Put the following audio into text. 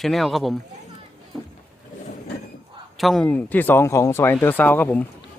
Channel ครับผม ช่องที่ 2 ของสวายอินเตอร์ซาวครับผม